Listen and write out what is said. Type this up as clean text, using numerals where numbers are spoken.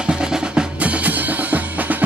(no speech)